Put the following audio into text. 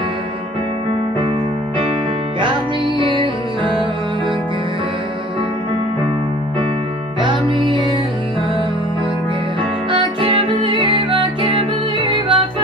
Got me in love again. Got me in love again. I can't believe, I can't believe I